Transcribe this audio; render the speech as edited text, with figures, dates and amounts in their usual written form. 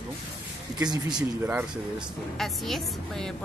¿No? Y que es difícil librarse de esto. Así es.